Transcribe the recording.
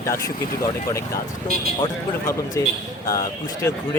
ডাকসু কেন্দ্রিক অনেক অনেক কাজ। তো হঠাৎ করে ভাবলাম যে কুষ্টিয়া ঘুরে।